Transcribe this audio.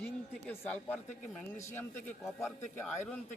Zinc থেকে, sulphur থেকে, magnesium থেকে, কপার থেকে, আয়রন থেকে।